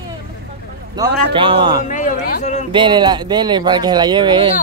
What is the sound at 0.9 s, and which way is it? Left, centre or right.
Speech, centre.